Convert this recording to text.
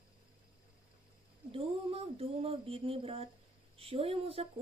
Думав, думав бідний брат, що йому за